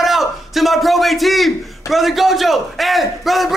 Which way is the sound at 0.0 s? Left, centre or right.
Centre.